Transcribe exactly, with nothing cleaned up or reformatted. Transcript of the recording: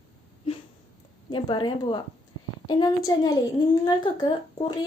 ഞാൻ പറയാൻ പോവാം. എന്താണെന്ന് വെച്ച് കഴിഞ്ഞാലേ, നിങ്ങൾക്കൊക്കെ കുറേ.